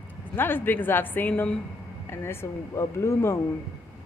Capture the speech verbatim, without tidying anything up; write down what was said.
It's not as big as I've seen them, and it's a, a blue moon.